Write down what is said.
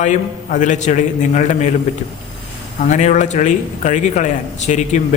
അതിലെ ചെളി നിങ്ങളുടെ മേലും പറ്റും. അങ്ങനെയുള്ള ചെളി കഴുകിക്കളയാൻ ശരിക്കും.